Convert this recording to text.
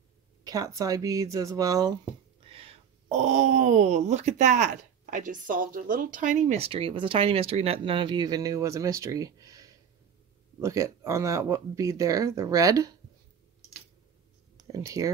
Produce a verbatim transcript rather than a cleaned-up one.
Cat's eye beads as well. Oh, look at that. I just solved a little tiny mystery. It was a tiny mystery that none of you even knew was a mystery. Look at on that what bead there, the red, and here.